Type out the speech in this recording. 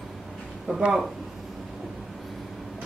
About.